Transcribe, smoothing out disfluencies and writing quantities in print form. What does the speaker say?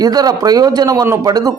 ಇದರ ಪ್ರಯೋಜನವನ್ನು ಪಡೆದು.